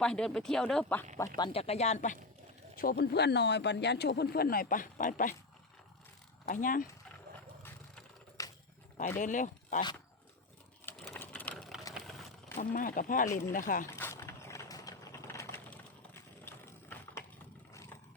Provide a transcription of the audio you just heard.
ไปเดินไปเที่ยวเด้อไปไปปั่นจักรยานไป โชว์เพื่อนๆหน่อยปั่นจักรยานโชว์เพื่อนๆหน่อยไปไปไป ไปยัง ไปเดินเร็วไป ทำมากับผ้าลินนะคะ